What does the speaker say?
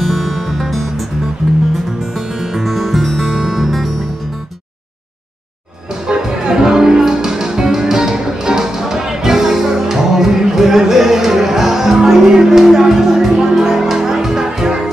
Are we really happy?